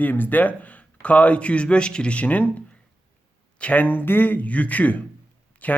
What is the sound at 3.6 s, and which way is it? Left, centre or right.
Speech, centre.